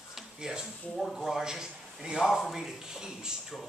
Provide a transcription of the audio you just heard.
He has 4 garages, and he offered me the keys to a